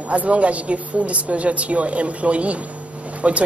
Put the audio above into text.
As long as you give full disclosure to your employee or to